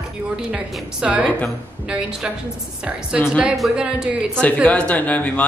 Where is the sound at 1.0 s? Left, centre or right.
Right.